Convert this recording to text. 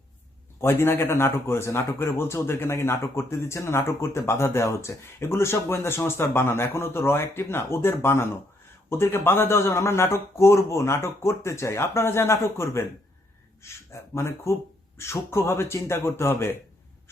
কয়দিন আগে একটা নাটক করেছে, নাটক করে বলছে ওদেরকে নাকি নাটক করতে দিচ্ছে না, নাটক করতে বাধা দেওয়া হচ্ছে। এগুলো সব গোয়েন্দা সংস্থার বানানো। এখনো তো র অ্যাক্টিভ না, ওদের বানানো। ওদেরকে বাধা দেওয়া যাবে না। আমরা নাটক করব, নাটক করতে চাই, আপনারা যা নাটক করবেন। মানে খুব সূক্ষ্মভাবে চিন্তা করতে হবে।